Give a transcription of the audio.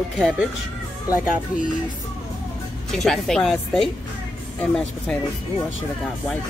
Cabbage, black eyed peas, chicken fried steak, and mashed potatoes. Ooh, I should have got white.